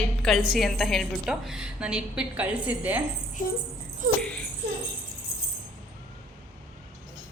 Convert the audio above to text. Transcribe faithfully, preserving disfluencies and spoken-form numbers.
ಇಟ್ಟು ಕಳಿಸಿ ಅಂತ ಹೇಳಿಬಿಟ್ಟು ನಾನು ಇಟ್ಬಿಟ್ಟು ಕಳಿಸಿದ್ದೆ.